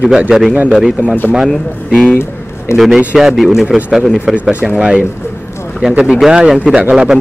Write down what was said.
Juga jaringan dari teman-teman di Indonesia di universitas-universitas yang lain. Yang ketiga, yang tidak kalah penting.